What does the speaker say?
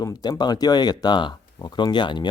좀 땜빵을 띄어야겠다, 뭐 그런 게 아니면.